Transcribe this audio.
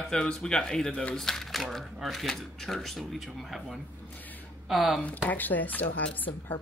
Those, we got 8 of those for our kids at church, so each of them have one. Actually, I still have some purple.